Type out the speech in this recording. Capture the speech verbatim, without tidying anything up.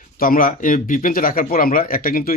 তো আমরা এই বি প্রান্তে রাখার পর আমরা একটা কিন্তু।